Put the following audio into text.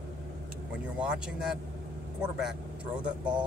When you're watching that quarterback throw that ball